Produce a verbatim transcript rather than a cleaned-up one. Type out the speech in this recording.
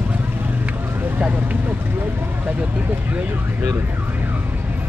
Los chayotitos criollos, chayotitos criollos. Miren.